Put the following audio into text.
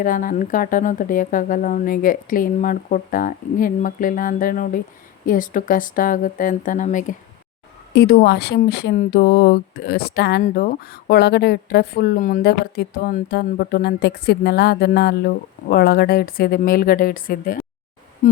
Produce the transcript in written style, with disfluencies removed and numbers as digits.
ನನ್ನ ಕಾಟನೂ ತಡೆಯೋಕ್ಕಾಗಲ್ಲ ಅವನಿಗೆ. ಕ್ಲೀನ್ ಮಾಡಿಕೊಟ್ಟ. ಹೆಣ್ಮಕ್ಳಿಲ್ಲ ಅಂದರೆ ನೋಡಿ ಎಷ್ಟು ಕಷ್ಟ ಆಗುತ್ತೆ ಅಂತ ನಮಗೆ. ಇದು ವಾಷಿಂಗ್ ಮಿಷಿನ್ದು ಸ್ಟ್ಯಾಂಡು ಒಳಗಡೆ ಇಟ್ಟರೆ ಫುಲ್ ಮುಂದೆ ಬರ್ತಿತ್ತು ಅಂತ ಅಂದ್ಬಿಟ್ಟು ನಾನು ತೆಗ್ಸಿದ್ನಲ್ಲ, ಅದನ್ನು ಅಲ್ಲೂ ಒಳಗಡೆ ಇಡಿಸಿದ್ದೆ, ಮೇಲ್ಗಡೆ ಇಡಿಸಿದ್ದೆ.